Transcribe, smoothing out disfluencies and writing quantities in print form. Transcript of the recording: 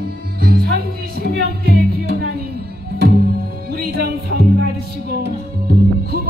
천지신명께 비오나니 우리 정성 받으시고.